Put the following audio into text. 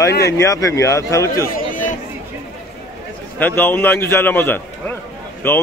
Aynen, ne yapayım ya, tanıtıyoruz. Sen kavundan güzel Ramazan. Kavun.